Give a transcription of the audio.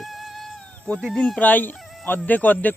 প্রতিদিন প্রায় অর্ধেক অর্ধেক।